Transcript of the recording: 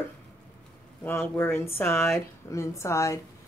While we're inside, I'm inside.